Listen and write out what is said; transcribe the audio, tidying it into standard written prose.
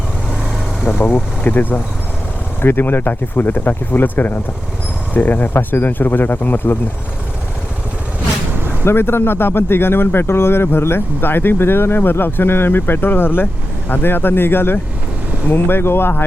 आता बघू कितीमध्ये टाकी फुल होते. टाकी फुलच करेन आता, ते 500-200 रुपयाचं टाकून मतलब नाही. तर मित्रांनो, आता आपण तिघांनी पण पेट्रोल वगैरे भरलं आहे. I think प्रितेशने भरलं, अक्षयने मी पेट्रोल भरलं आहे. आणि आता निघालो आहे मुंबई गोवा.